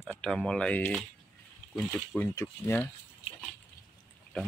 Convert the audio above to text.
Ada mulai kuncup-kuncupnya, sudah.